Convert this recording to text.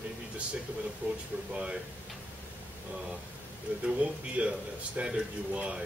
Maybe just think of an approach whereby there won't be a standard UI.